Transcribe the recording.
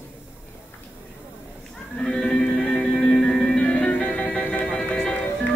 (no speech)